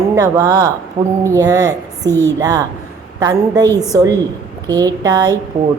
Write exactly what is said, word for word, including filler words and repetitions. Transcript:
மன்னவா புண்ணிய சீலா தந்தை சொல் கேட்டாய்.